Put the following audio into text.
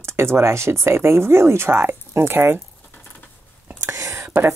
is what I should say. They really tried, okay? But I